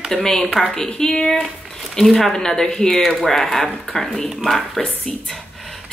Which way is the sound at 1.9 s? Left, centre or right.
Centre.